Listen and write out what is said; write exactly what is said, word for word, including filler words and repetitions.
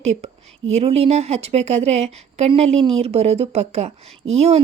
Tip, ಈರುಳ್ಳಿನ ಹಚ್ಚಬೇಕಾದ್ರೆ ಕಣ್ಣಲ್ಲಿ ನೀರು ಬರೋದು ಪಕ್ಕ. ಈ ಒಂದು.